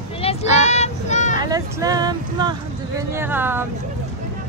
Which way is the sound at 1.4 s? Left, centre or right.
Centre.